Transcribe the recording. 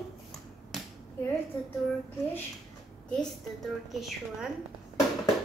Here's the Turkish. This the Turkish one.